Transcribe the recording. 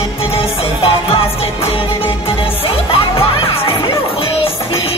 Safe at last. Safe at last. It's the